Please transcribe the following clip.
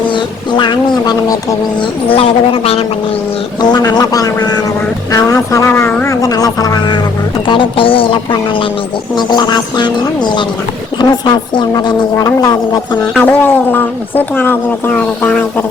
இல்லை ஆன்மீக பயணம் போயிட்டு இருப்பீங்க, இல்லை வெகு தூரம் பயணம் பண்ணுவீங்க. எல்லாம் நல்ல பயணமாக தான் இருக்கும். அதெல்லாம் செலவாகும், அது நல்ல செலவாக தான் இருக்கும். மற்றபடி பெரிய இழப்பு ஒன்றும் இல்லை இன்னைக்கு. இன்னைக்குள்ள ராசியான நிறம் நீல நிறம். தனுசு ராசி என்பது இன்னைக்கு உடம்புல ஏதாச்சும் பிரச்சனை, அடிவயிறுல ஹீட்டுனால ஏதாச்சும் பிரச்சனை வரதுக்கான வாய்ப்பு.